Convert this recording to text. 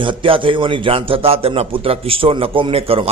હત્યા થઈ હોવાની જાણ થતાં તેમના પુત્ર કિશોર નકોમને કરવામાં.